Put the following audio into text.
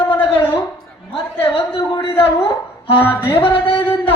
ಮನಗಳು ಮತ್ತೆ ಒಂದುಗೂಡಿದವು ಆ ದೇವರ ದಯದಿಂದ.